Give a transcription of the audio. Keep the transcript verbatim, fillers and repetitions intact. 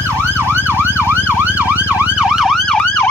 (no speech)